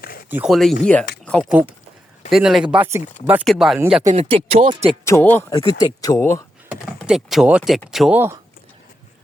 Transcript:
กี่คนเลยไอ้เหี้ยเข้าคุก เล่นอะไรกับบาสเกตบอลมึงอยากเป็นเจ็กโชเจ็กโฉอะไรคือเจ็กโฉ เจ็กโฉเจ็กโฉ